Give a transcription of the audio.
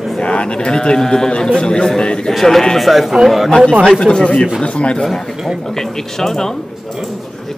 Ja, nee, we gaan niet tegen een dubbel 1 of zoiets verdedigen. Ik zou lekker mijn 5 punten maken. Maak je 5 punten of je 4 punten, dat is voor mij de vraag. Oké, ik zou dan... Ik